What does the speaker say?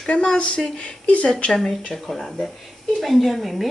Masy i zetrzemy czekoladę. I będziemy mieli.